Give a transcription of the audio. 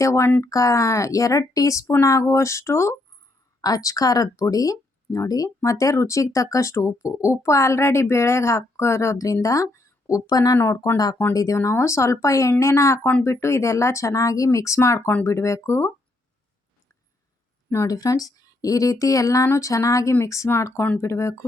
ಮತ್ತು 2 tea spoon ಆಗುವಷ್ಟು ಅಚ್ಕಾರದ ಪುಡಿ ನೋಡಿ. ಮತ್ತು ರುಚಿಗೆ ತಕ್ಕಷ್ಟು ಉಪ್ಪು. ಉಪ್ಪು ಆಲ್ರೆಡಿ ಬೇಳೆಗೆ ಹಾಕಿರೋದ್ರಿಂದ ಉಪ್ಪನ್ನು ನೋಡ್ಕೊಂಡು ಹಾಕ್ಕೊಂಡಿದ್ದೀವಿ ನಾವು. ಸ್ವಲ್ಪ ಎಣ್ಣೆನ ಹಾಕ್ಕೊಂಡ್ಬಿಟ್ಟು ಇದೆಲ್ಲ ಚೆನ್ನಾಗಿ ಮಿಕ್ಸ್ ಮಾಡ್ಕೊಂಡು ಬಿಡಬೇಕು. ನೋಡಿ ಫ್ರೆಂಡ್ಸ್, ಈ ರೀತಿ ಎಲ್ಲನೂ ಚೆನ್ನಾಗಿ ಮಿಕ್ಸ್ ಮಾಡ್ಕೊಂಡು ಬಿಡಬೇಕು.